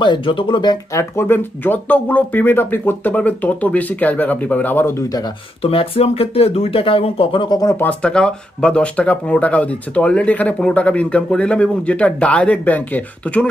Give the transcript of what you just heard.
যতগুলো bank add করবেন, যতগুলো পেমেন্ট আপনি করতে পারবেন তত বেশি ক্যাশব্যাক আপনি পাবেন। আবারও 2 টাকা। তো ম্যাক্সিমাম ক্ষেত্রে 2 টাকা এবং কখনো কখনো 5 টাকা বা 10 টাকা 15 টাকাও দিচ্ছে। তো অলরেডি এখানে 15 টাকা আমি ইনকাম করে নিলাম এবং যেটা ডাইরেক্ট ব্যাংকে। তো চলুন।